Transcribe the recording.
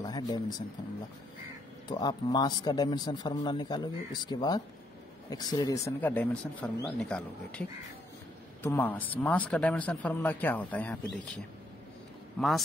है dimension formula. तो आप मास का डायमेंशन फार्मूला निकालोगे, उसके बाद एक्सेलरेशन का डायमेंशन फार्मूला निकालोगे, ठीक। तो मास का डायमेंशन फार्मूला क्या होता है, यहाँ पे देखिए मास।